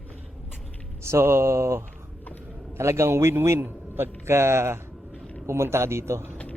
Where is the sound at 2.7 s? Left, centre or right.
Right.